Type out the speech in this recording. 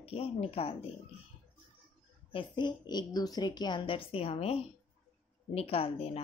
के निकाल देंगे। ऐसे एक दूसरे के अंदर से हमें निकाल देना।